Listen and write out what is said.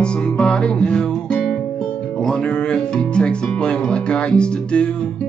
Somebody new. I wonder if he takes the blame like I used to do.